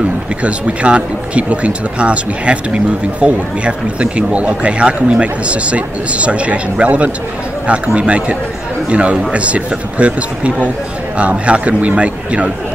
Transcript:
Because we can't keep looking to the past. We have to be moving forward. We have to be thinking, well, okay, how can we make this association relevant? How can we make it, as I said, fit for purpose for people? How can we make,